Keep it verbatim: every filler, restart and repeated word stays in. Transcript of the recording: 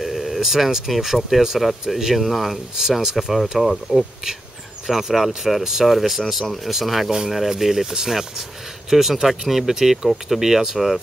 Svensk knivshop, dels för att gynna svenska företag och framförallt för servicen som en sån här gång när det blir lite snett. Tusen tack Knivbutik och Tobias för.